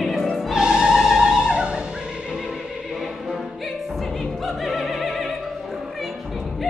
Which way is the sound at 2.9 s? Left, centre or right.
Centre.